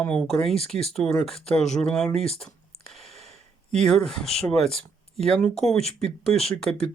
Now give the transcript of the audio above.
Український історик та журналіст Ігор Швець. Янукович підпише капітуляцію.